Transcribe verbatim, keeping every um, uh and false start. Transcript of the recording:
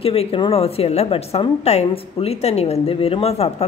வைக்கணும்னு அவசியம் இல்லை. பட் சம்டைம்ஸ் புளி தண்ணி வந்து வெறுமா சாப்பிட்டா.